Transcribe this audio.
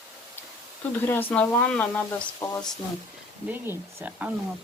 Тут грязна ванна, треба сполоснути. Дивіться, а ну.